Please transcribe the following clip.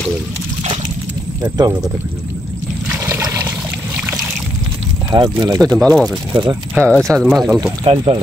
একটা আমরা কথা কই থাক না লাগে। ভালো মাছ আছে। হ্যাঁ স্যার, মাছ ভালো তো।